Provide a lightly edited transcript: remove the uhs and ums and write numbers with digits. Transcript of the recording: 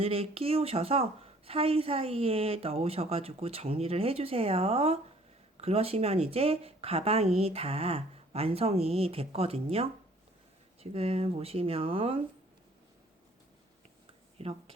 바늘에 끼우셔서 사이사이에 넣으셔가지고 정리를 해주세요. 그러시면 이제 가방이 다 완성이 됐거든요. 지금 보시면 이렇게.